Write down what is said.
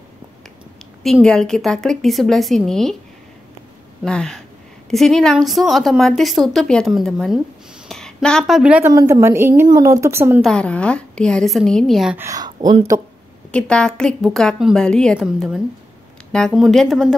Tinggal kita klik di sebelah sini. Nah, di sini langsung otomatis tutup ya teman-teman. Nah, apabila teman-teman ingin menutup sementara di hari Senin ya, untuk kita klik buka kembali ya teman-teman. Nah, kemudian teman-teman